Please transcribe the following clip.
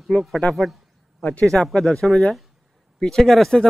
लोग फटाफट अच्छे से आपका दर्शन हो जाए। पीछे का रास्ते से।